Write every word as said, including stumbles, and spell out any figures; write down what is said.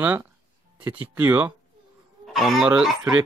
Tetikliyor. Onları sürekli